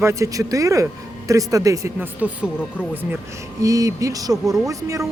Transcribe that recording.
24, 310 на 140 розмір. І більшого розміру.